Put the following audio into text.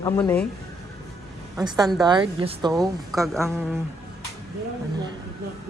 Amo ni ang standard nga stove kag ang ano.